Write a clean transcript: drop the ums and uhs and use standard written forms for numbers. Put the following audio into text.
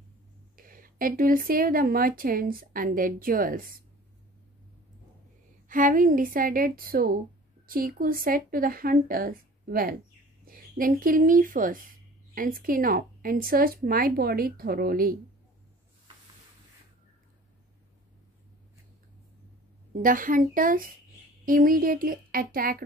It will save the merchants and their jewels." Having decided so, Cheeku said to the hunters, "Well, then kill me first and skin off and search my body thoroughly." The hunters immediately attacked